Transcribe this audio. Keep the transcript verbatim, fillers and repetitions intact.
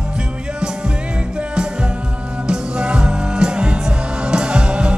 Do you think that life is life?